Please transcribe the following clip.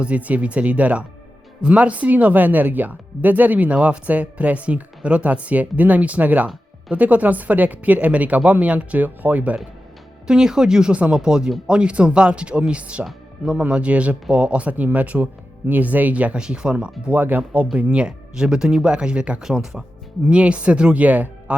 Pozycję wicelidera. W Marsylii nowa energia. De Zerbi na ławce, pressing, rotacje, dynamiczna gra. Do tego transfer jak Pierre-Emerick Aubameyang czy Højbjerg. Tu nie chodzi już o samo podium, oni chcą walczyć o mistrza. No mam nadzieję, że po ostatnim meczu nie zejdzie jakaś ich forma. Błagam, oby nie, żeby to nie była jakaś wielka klątwa. Miejsce drugie.